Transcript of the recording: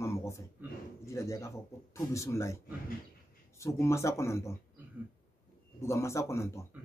Mɔgɔ fɛ, i jilaja i k'a fɔ ko tu bisimilayi, suruku masa 9, duga masa 9.